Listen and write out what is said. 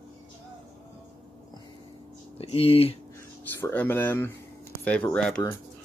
The E is for Eminem, favorite rapper.